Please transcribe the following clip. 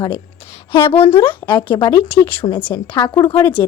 ঘরে। হ্যাঁ বন্ধুরা, একেবারেই ঠিক শুনেছেন, ঠাকুর ঘরে যেতে।